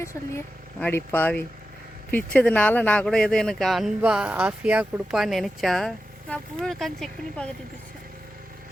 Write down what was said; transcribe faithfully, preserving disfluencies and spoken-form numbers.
சொல்லியே. அடி பாவி, பிச்சதுனால நான் கூட எதுவும் எனக்கு அன்பா ஆசையாக கொடுப்பான்னு நினச்சா. நான் புழு இருக்கான்னு செக் பண்ணி பார்க்கறதுக்கு பிடிச்சேன்.